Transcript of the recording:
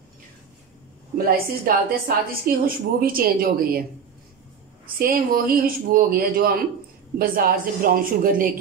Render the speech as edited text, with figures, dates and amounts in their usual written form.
Molasses डालते साथ इसकी खुशबू भी चेंज हो गई है, सेम वही खुशबू हो गई है जो हम बाजार से ब्राउन शुगर लेके।